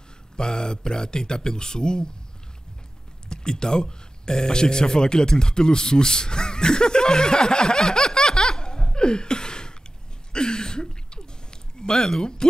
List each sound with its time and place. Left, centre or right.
0.4 s speech: left
3.3 s speech: left
10.3 s a sound: left
11.8 s speech: centre